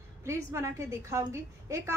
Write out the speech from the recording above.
Pleats बना के दिखाऊंगी। एक।